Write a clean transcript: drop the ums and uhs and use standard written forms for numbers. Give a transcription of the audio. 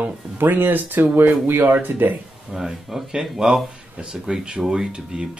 Bring us to where we are today. Right. Okay. Well, it's a great joy to be able